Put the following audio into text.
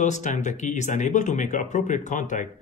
First time the key is unable to make appropriate contact,